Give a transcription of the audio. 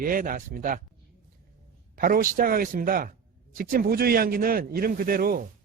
위해 나왔습니다. 바로 시작하겠습니다. 직진 보조 이항기는 이름 그대로